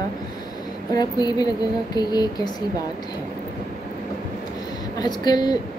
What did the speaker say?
और आपको ये भी लगेगा कि ये कैसी बात है। आजकल।